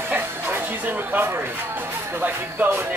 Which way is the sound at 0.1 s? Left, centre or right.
Right.